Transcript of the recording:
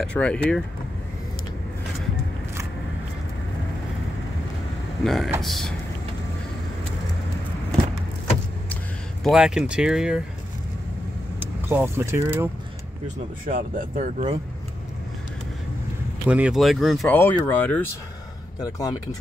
Right here. Nice. Black interior, cloth material. Here's another shot of that third row. Plenty of leg room for all your riders. Got a climate control.